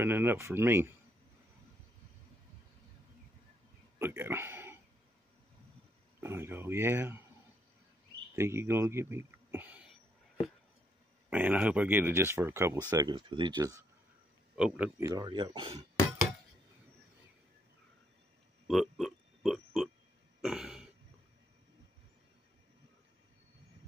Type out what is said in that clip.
Running up for me. Look at him. I go, yeah. Think you gonna get me? Man, I hope I get it just for a couple seconds, because he just, oh, look, he's already out. Look, look, look, look.